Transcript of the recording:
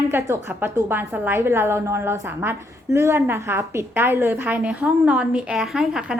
กระจกค่ะประตูบานสไลด์เวลาเรานอนเราสามารถเลื่อนนะคะ ปิดได้เลยภายในห้องนอนมีแอร์ให้ค่ะข